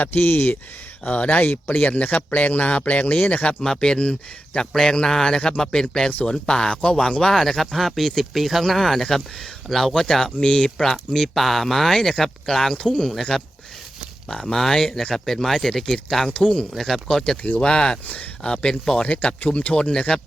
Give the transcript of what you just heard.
ที่ ได้เปลี่ยนนะครับ แปลงนาแปลงนี้นะครับ มาเป็นจากแปลงนานะครับ มาเป็นแปลงสวนป่าก็หวังว่านะครับ5 ปี 10 ปีข้างหน้านะครับ เราก็จะมีป่าไม้นะครับ กลางทุ่งนะครับ ป่าไม้นะครับ เป็นไม้เศรษฐกิจกลางทุ่งนะครับ ก็จะถือว่า เป็นปอดให้กับชุมชนนะครับ